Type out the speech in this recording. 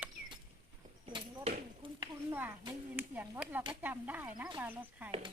เสียงรถนี่คุ้นๆว่ะได้ยินเสียงรถเราก็จำได้นะว่ารถใคร